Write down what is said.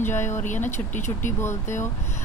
Enjoy हो रही है ना, छुट्टी छुट्टी बोलते हो।